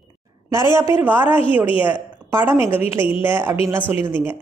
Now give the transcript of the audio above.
நிறையா பேர் வாராகியோடைய படம் எங்கள் வீட்டில் இல்லை அப்படின்லாம் சொல்லியிருந்தீங்க.